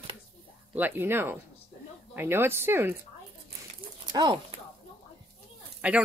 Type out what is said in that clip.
let you know. I know it's soon. Oh. I don't